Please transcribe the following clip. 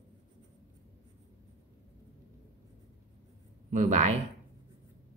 17.